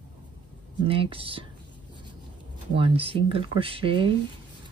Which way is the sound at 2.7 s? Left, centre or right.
Centre.